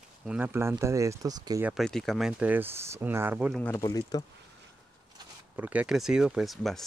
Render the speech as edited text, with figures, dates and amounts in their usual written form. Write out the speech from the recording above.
Una planta de estos que ya prácticamente es un árbol, un arbolito, porque ha crecido pues bastante.